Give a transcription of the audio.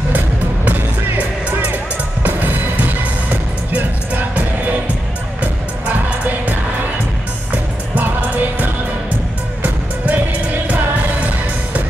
Just got paid. Friday night, party.